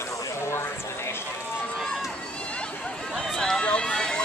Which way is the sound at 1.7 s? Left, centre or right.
Centre.